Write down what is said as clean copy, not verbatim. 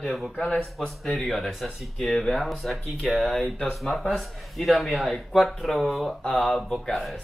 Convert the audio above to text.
De vocales posteriores, así que veamos aquí que hay dos mapas y también hay cuatro vocales.